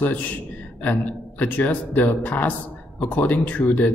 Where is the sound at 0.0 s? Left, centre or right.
Left.